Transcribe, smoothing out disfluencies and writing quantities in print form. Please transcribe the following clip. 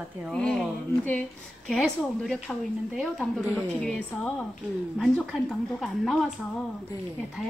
같아요. 예, 이제 계속 노력하고 있는데요. 당도를 높이기 위해서 만족한 당도가 안 나와서 예,